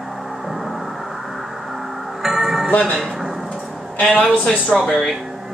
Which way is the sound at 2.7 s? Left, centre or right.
Left.